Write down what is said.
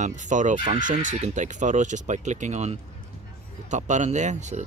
Photo function, so you can take photos just by clicking on the top button there. So